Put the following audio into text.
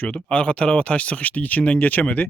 Arka tarafa taş sıkıştı, içinden geçemedi.